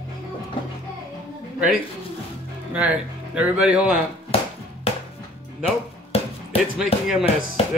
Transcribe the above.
Ready? All right, everybody hold on. Nope, it's making a mess.